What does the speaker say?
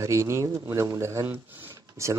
Hari ini mudah-mudahan bisa.